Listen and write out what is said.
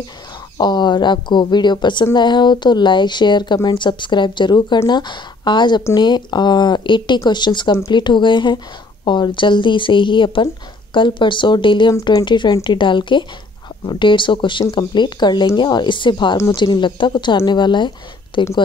और आपको वीडियो पसंद आया हो तो like, share, comment, subscribe जरूर करना। आज अपने 80 क्वेश्चंस कंप्लीट हो गए हैं और जल्दी से ही अपन कल परसों डेली हम 20-20 डाल के 150 क्वेश्चन कंप्लीट कर लेंगे और इससे बाहर मुझे नहीं लगता कुछ आने वाला है, तो इनको।